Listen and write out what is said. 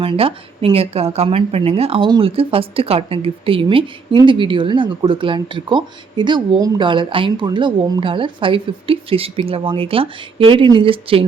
வேண்டாம், நீங்கள் கமெண்ட் பண்ணுங்கள். அவங்களுக்கு ஃபஸ்ட்டு காட்டின கிஃப்ட்டையுமே இந்த வீடியோவில் நாங்கள் கொடுக்கலான்ட்டு இருக்கோம். இது ஓம் டாலர், ஐம்பொன்னில் ஓம் டாலர் 550 ஃப்ரீ ஷிப்பிங்கில் வாங்கிக்கலாம். 18 இன்ச்சஸ் செயின்.